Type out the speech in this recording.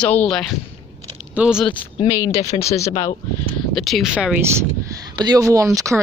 Older. Those are the main differences about the two ferries. But the other one's currently